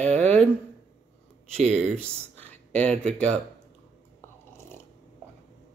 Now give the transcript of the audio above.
And cheers. And drink up.